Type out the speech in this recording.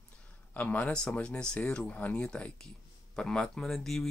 अमानत समझने से रूहानियत आएगी। परमात्मा ने दी हुई।